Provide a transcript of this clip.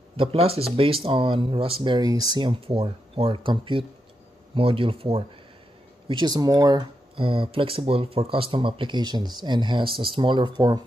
The Plus is based on Raspberry CM4 or Compute Module 4, which is more flexible for custom applications and has a smaller form